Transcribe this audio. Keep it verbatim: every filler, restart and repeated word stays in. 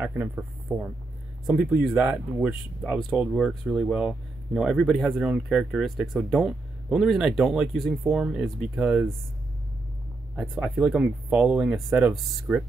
Acronym for form. Some people use that, which I was told works really well. You know, everybody has their own characteristics. So don't, the only reason I don't like using form is because I, I feel like I'm following a set of scripts.